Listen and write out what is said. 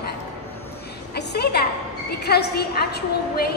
I say that because the actual way